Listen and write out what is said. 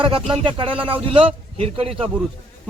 घातला आणि त्या कड्याला नाव दिलं हिरकणीचा बुरुज.